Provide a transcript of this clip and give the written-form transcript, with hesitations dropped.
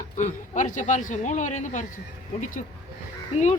ആ, പറിച്ചു പറിച്ചു, മോൾ ഓരോന്ന് പറിച്ചു ഒടിച്ചു ഇങ്ങോട്ട്.